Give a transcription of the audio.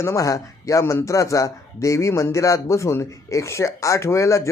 नमः या मंत्राचा देवी मंदिरात बसून 108 वेळेला.